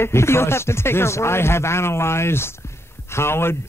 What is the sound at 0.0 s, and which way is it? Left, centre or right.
Speech, left.